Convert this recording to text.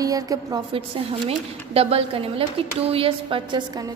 Year के profit से हमें डबल करने, मतलब कि 2 इयर्स परचेस करने।